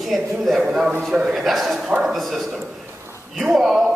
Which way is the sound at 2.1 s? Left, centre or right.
Centre.